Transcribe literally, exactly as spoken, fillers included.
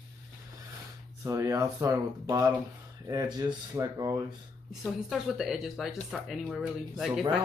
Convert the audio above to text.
So yeah, I'm starting with the bottom edges, like always. So he starts with the edges, but I just start anywhere really. Like so if I